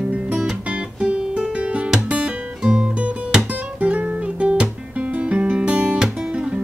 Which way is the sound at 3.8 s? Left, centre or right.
Right.